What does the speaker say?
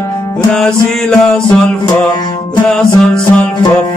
لا سي لا صول فا لا صول صول فا.